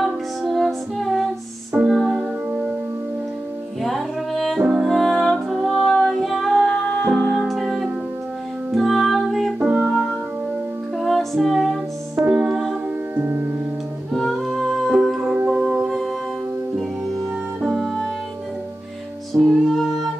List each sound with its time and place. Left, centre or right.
0.0 s music: centre
3.8 s music: centre
4.6 s music: centre
4.8 s music: centre
6.7 s music: centre
7.2 s music: centre
9.6 s music: centre
9.8 s music: centre
12.2 s music: centre
13.2 s music: right
14.1 s music: centre
15.1 s music: centre
17.6 s music: centre
19.3 s music: centre